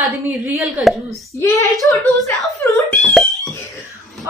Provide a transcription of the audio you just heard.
आदमी रियल का जूस। ये है छोटू सा फ्रूटी।